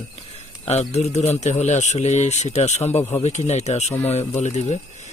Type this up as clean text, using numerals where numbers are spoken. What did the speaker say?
আর দূর দূরান্তে হলে আসলে সেটা সম্ভব হবে কিনা এটা সময় বলে দিবে।